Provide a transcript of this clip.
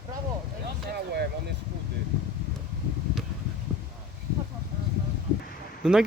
Brawo! Słyszałem, on jest chudy. No.